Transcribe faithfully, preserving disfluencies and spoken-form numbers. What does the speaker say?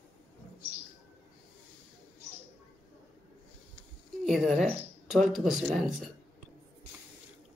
இதுவரை twelfth question answer.